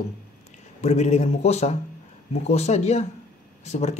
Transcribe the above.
Berbeda dengan mukosa, mukosa dia seperti